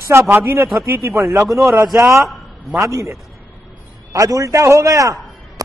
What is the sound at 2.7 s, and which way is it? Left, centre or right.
Speech, right.